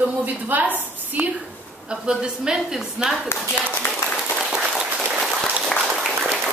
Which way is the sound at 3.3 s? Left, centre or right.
Left.